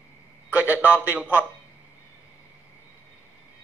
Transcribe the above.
គេចឲ្យដល់ទីបំផុត។